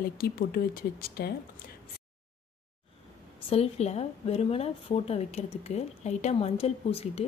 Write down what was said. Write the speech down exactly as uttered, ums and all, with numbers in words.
விளக்கி பொட்டு வச்சு வச்சுட்டேன். செல்ஃபில் வெறுமனே ஃபோட்டோ வைக்கிறதுக்கு லைட்டாக மஞ்சள் பூசிட்டு.